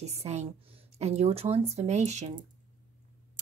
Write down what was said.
Is saying, and your transformation.